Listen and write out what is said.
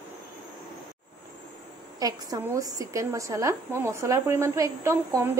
1 চামুচ চিকেন মছলা। মই মছলাৰ পৰিমাণটো একদম কম।